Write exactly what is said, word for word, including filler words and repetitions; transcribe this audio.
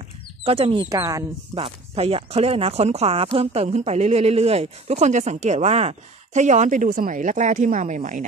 ก็จะมีการแบบพยายามเขาเรียกอะไรนะค้นคว้าเพิ่มเติมขึ้นไปเรื่อยๆเรื่อยๆทุกคนจะสังเกตว่าถ้าย้อนไปดูสมัยแรกๆที่มาใหม่ๆเนี่ย